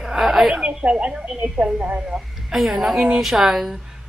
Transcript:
Anong initial na ano? Ayan, ang initial.